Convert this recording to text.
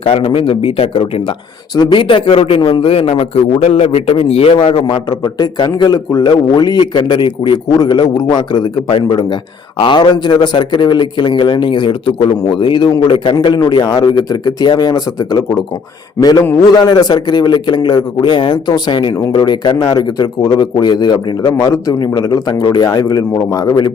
காரணமே இந்த beta carotene தான். ஸோ இந்த பீட்டா கரோட்டின் வந்து நமக்கு உடல்ல விட்டமின் ஏவாக மாற்றப்பட்டு கண்களுக்குள்ள ஒளியை கண்டறியக்கூடிய கூறுகளை உருவாக்குறதுக்கு பயன்படுங்க. ஆரஞ்சு நிற சர்க்கரை வெள்ளி கிழங்குகளை நீங்கள் எடுத்துக்கொள்ளும் போது இது உங்களுடைய கண்களினுடைய ஆரோக்கியத்திற்கு தேவையான சத்துக்களை கொடுக்கும். மேலும் ஊதா நிற சர்க்கரை வெள்ளி கிழங்குல இருக்கக்கூடிய ஆந்தோசயனின் உங்களுடைய கண் ஆரோக்கியத்திற்கு உதவக்கூடியது அப்படின்றத மருத்துவ நிபுணர்கள் தங்களுடைய ஆய்வுகளின் மூலமாக.